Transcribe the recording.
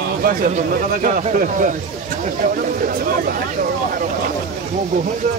場所だとなかなか。もう5分ぐらい。